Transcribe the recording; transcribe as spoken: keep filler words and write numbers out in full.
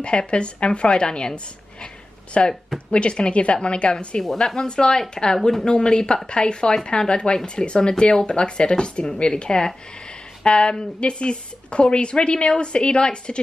Peppers and fried onions. So we're just gonna give that one a go and see what that one's like. I uh, wouldn't normally pay five pounds, I'd wait until it's on a deal, but like I said, I just didn't really care. Um, this is Corey's ready meals that he likes to just